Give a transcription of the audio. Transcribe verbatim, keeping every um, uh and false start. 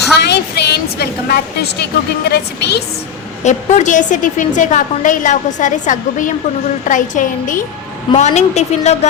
Hi friends, welcome back to Sri Cooking Recipes. ఎప్పుడు చేసే టిఫిన్సే కాకుండా ఇలా ఒకసారి సగ్గుబియ్యం పునుగులు ట్రై చేయండి. మార్నింగ్ టిఫిన్లో.